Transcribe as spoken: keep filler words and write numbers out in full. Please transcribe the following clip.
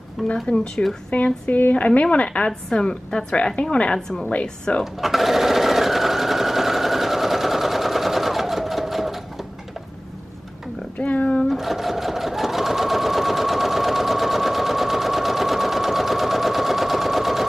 Nothing too fancy. I may wanna add some, that's right, I think I wanna add some lace, so. Go down.